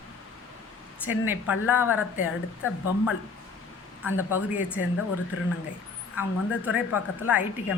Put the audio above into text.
சென்னை பல்லாவரத்தை அடுத்த பம்மல் அந்த பகுதியைச் சேர்ந்த ஒரு திருநங்கை. அவங்க வந்து துரைப்பாக்கத்தில் ஐடி.